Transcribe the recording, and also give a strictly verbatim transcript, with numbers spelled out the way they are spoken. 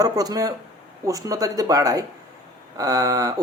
প্রথমে উষ্ণতা যদি বাড়াই।